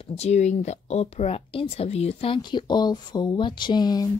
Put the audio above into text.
during the Oprah interview. Thank you all for watching.